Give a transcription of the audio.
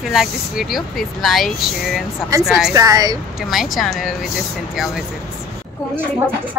If you like this video, please like, share and subscribe to my channel, which is Cynthia Visits.